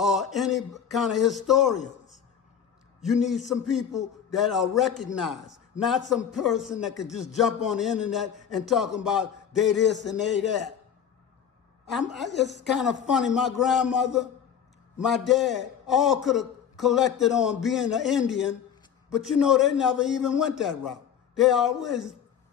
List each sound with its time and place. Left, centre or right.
0.0 s a man's voice: centre
3.0 s a man's voice: centre
11.9 s a man's voice: centre